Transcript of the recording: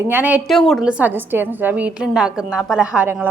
ഞാൻ ഏറ്റവും കൂടുതൽ സജസ്റ്റ് ചെയ്യുന്നത് വെച്ചാൽ വീട്ടിലുണ്ടാക്കുന്ന പലഹാരങ്ങളോ.